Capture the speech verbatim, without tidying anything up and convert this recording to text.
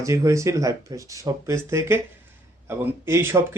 হাজির হয়েছি live fest shop page থেকে এবং এই সব।